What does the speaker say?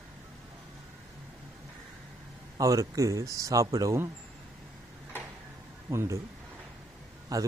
அவருக்கு சாப்பிடவும் உண்டு. அது.